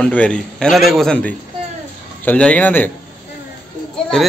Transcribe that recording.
Don't worry, है ना? देख बसंती चल जाएगी ना? देख। तेरे।